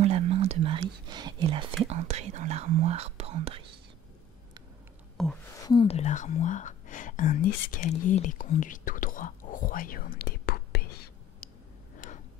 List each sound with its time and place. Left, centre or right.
0.0 s whispering: right
5.9 s whispering: left